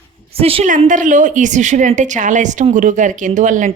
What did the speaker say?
శిష్యులందరిలో ఈ శిష్యుడు అంటే చాలా ఇష్టం గురువుగారికి. ఎందువల్లంటే